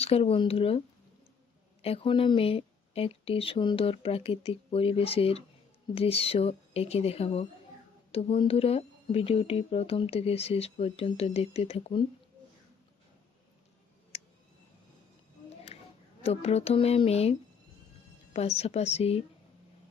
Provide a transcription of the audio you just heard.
নমস্কার বন্ধুরা, এখন আমি একটি সুন্দর প্রাকৃতিক পরিবেশের দৃশ্য এঁকে দেখাবো। তো বন্ধুরা, ভিডিওটি প্রথম থেকে শেষ পর্যন্ত দেখতে থাকুন। তো প্রথমে আমি পাশাপাশি।